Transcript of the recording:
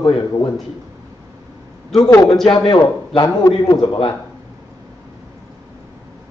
不会有一个问题？如果我们家没有蓝木绿木怎么办？